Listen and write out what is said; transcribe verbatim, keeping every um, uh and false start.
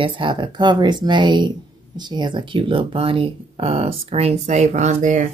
That's how the cover is made. She has a cute little bunny uh, screensaver on there.